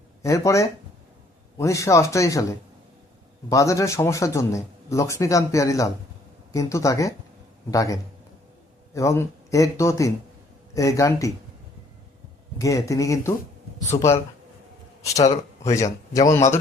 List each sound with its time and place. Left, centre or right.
0.2 s a man's voice: centre
3.5 s a man's voice: centre
9.0 s a man's voice: centre
12.5 s a man's voice: centre
15.2 s speech: centre